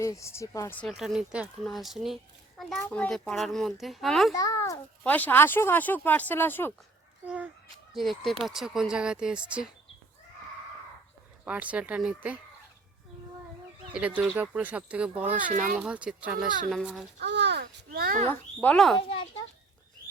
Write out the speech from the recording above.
এসছি পার্সেলটা নিতে, এখনো আসেনি আমাদের পাড়ার মধ্যে। হ্যাঁ, পয়সা আসুক আসুক, পার্সেল আসুক। যে দেখতেই পাচ্ছ কোন জায়গাতে এসছি পার্সেলটা নিতে। এটা দুর্গাপুরের সব থেকে বড় cinema hall, Chitralaya cinema hall. বলো।